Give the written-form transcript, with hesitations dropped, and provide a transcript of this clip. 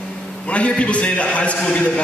When I hear people say that high school will be the